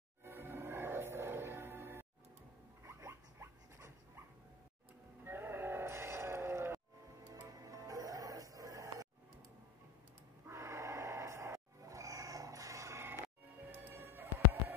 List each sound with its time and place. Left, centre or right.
0.2 s music: right
2.8 s zipper: right
5.2 s music: right
7.4 s music: right
10.4 s music: right